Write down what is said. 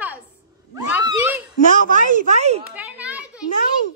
Davi. Não, vai, vai. Bernardo. Não.